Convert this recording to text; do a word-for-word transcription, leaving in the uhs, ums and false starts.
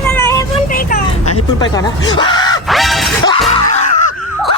อะไรให้ปุ้นไปก่อน อ่ะให้ปุ้นไปก่อนนะ